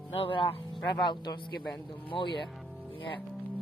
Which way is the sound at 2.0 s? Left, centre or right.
Left.